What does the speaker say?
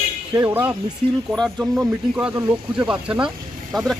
সে ওরা মিছিল করার জন্য, মিটিং করার জন্য লোক খুঁজে পাচ্ছে না। তাদের।